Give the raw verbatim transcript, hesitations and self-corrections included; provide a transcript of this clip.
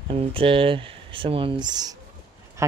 And uh, someone's